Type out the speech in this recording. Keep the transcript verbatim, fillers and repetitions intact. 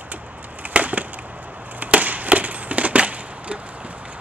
Yep.